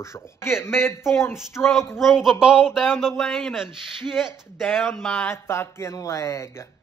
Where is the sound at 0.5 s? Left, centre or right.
Left.